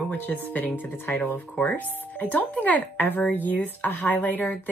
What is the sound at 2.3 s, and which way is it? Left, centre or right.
Speech, left.